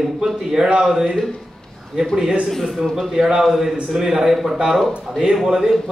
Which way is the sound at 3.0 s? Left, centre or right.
Centre.